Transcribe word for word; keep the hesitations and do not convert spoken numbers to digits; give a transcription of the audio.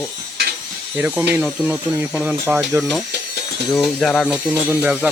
এরকমই নতুন নতুন ইনফরমেশান পাওয়ার জন্য যারা নতুন নতুন ব্যবসা।